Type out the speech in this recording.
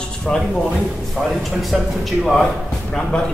It's Friday morning, Friday the 27th of July, around about